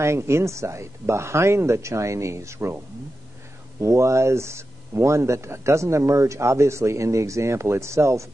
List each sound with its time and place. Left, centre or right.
0.0 s speech: right
3.8 s speech: right